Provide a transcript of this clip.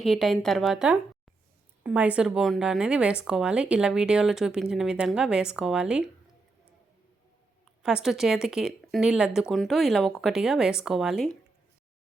Heat అయిన తర్వాత మైసూర్ బోండా అనేది వేసుకోవాలి. ఇలా వీడియోలో చూపించిన విధంగా వేసుకోవాలి. ఫస్ట్ చేతికి నీళ్ళు అద్దుకుంటూ ఇలా ఒక్కొక్కటిగా వేసుకోవాలి.